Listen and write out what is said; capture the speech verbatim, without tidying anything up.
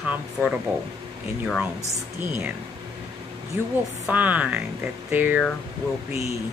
Comfortable in your own skin, you will find that there will be